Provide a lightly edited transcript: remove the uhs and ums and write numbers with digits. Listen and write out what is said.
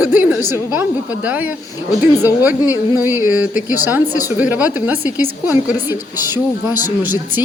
Родина, що вам випадає один за одним, ну, і такі шанси, що вигравати в нас якісь конкурси. Що в вашому житті?